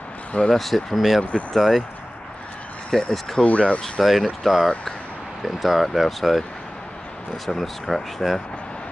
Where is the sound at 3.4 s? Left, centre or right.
Left.